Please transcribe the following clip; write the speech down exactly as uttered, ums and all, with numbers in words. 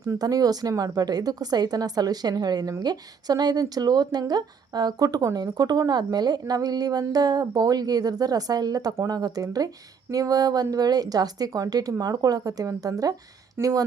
ಅಂತಲೂ ಯೋಚನೆ ಮಾಡಬೇಡ್ರಿ. ಇದಕ್ಕೂ ಸಹಿತ ನಾ ಸೊಲ್ಯೂಷನ್ ಹೇಳಿ ನಿಮಗೆ. ಸೊ ನಾ ಇದನ್ನು ಚಲೋತ್ನಂಗೆ ಕುಟ್ಕೊಂಡೇನಿ. ಕುಟ್ಕೊಂಡಾದ್ಮೇಲೆ ನಾವಿಲ್ಲಿ ಒಂದು ಬೌಲ್ಗೆ ಇದ್ರದ್ದು ರಸ ಎಲ್ಲ ತಗೊಳಕತ್ತೀನಿ ರೀ. ನೀವು ಒಂದು ವೇಳೆ ಜಾಸ್ತಿ ಕ್ವಾಂಟಿಟಿ ಮಾಡ್ಕೊಳಕತ್ತೀವಂತಂದ್ರೆ ನೀವು.